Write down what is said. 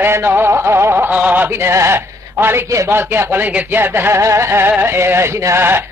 نابینه. آلی که باز که قلنگ گرتیه ده جینه.